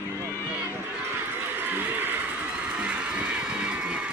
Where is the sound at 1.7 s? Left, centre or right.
Right.